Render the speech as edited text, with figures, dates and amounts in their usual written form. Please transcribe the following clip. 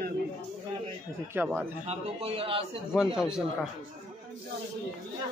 देखिए क्या बात है, 1000 का।